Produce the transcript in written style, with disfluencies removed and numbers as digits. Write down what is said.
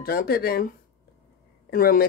Dump it in, and we'll mix.